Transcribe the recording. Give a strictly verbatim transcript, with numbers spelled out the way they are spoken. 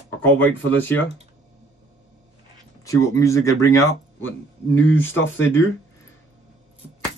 I can't wait for this year. See what music they bring out, what new stuff they do.